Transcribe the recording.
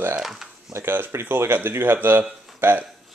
That. Like, it's pretty cool. They do have the bat.